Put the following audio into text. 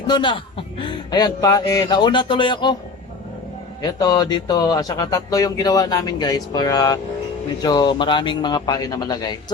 No na. Ayan, pae. Nauna tuloy ako. Ito, dito. At saka tatlo yung ginawa namin guys para medyo maraming mga pae na malagay.